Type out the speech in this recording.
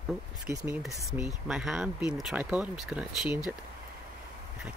Oh, excuse me, this is me, my hand being the tripod. I'm just going to change it if I